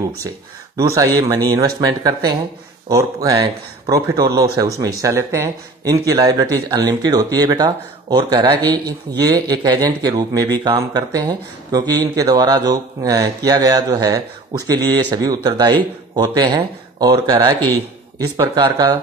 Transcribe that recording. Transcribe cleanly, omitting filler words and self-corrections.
रूप से। दूसरा, ये मनी इन्वेस्टमेंट करते हैं और प्रॉफिट और लॉस है उसमें हिस्सा लेते हैं। इनकी लाइबिलिटीज अनलिमिटेड होती है बेटा। और कह रहा है कि ये एक एजेंट के रूप में भी काम करते हैं, क्योंकि इनके द्वारा जो किया गया जो है उसके लिए ये सभी उत्तरदायी होते हैं। और कह रहा है कि इस प्रकार का।